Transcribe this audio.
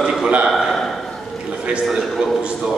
Particolare, che è la festa del Corpus.